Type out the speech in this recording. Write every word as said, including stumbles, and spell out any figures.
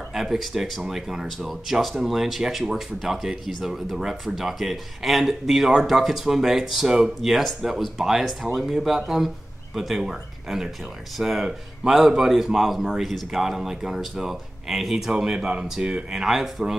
Epic Sticks on Lake Guntersville. Justin Lynch, he actually works for Duckett. He's the, the rep for Duckett. And these are Duckett swim baits, so yes, that was biased telling me about them, but they work and they're killer. So my other buddy is Miles Murray. He's a god on Lake Guntersville, and he told me about them too. And I have thrown